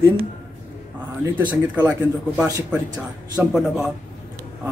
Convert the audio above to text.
दिन नृत्य सङ्गीत कला केन्द्रको वार्षिक परीक्षा सम्पन्न भयो।